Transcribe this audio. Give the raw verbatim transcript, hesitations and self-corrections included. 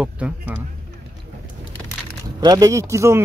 Bo'pti, mana. Пробег i ikki yuz o'n.